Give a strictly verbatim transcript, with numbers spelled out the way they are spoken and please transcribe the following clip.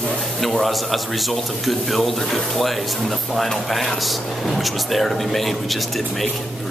You know, where as, as a result of good build or good plays, and the final pass, which was there to be made, we just didn't make it. We were